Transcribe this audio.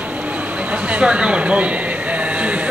Start going mobile.